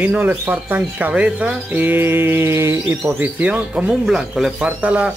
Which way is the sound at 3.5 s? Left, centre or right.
Centre.